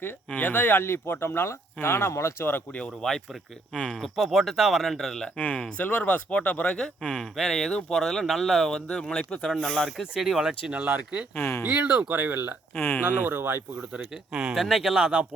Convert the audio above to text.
எதை அள்ளி போட்டோம்னாலும் தானாக முளைச்சி வரக்கூடிய ஒரு வாய்ப்பு இருக்குது. குப்பை போட்டு தான் வரணுன்றதில்ல. சில்வர் பாஸ் போட்ட பிறகு வேற எதுவும் போகிறதில்ல. நல்ல வந்து முளைப்பு திறன் நல்லா இருக்கு, செடி வளர்ச்சி நல்லா இருக்கு, ஈல்டும் குறைவில்லை. நல்ல ஒரு வாய்ப்பு கொடுத்துருக்கு. தென்னைக்கெல்லாம் அதான்.